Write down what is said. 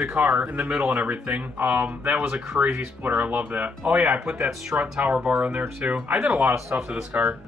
The car in the middle and everything. That was a crazy splitter. I love that. Oh yeah, I put that strut tower bar in there too. I did a lot of stuff to this car.